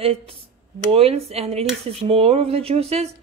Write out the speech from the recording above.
It boils and releases more of the juices.